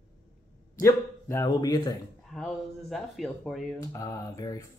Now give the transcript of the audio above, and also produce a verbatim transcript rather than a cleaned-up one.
Yep, that will be a thing. How does that feel for you? Uh, very.